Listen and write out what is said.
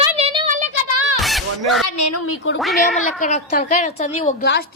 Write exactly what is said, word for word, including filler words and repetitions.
నేనే వల్లే కదా. నేను మీ కొడుకు ఏమో లెక్క, నాకు తలకాయ నచ్చింది, ఒక గ్లాస్.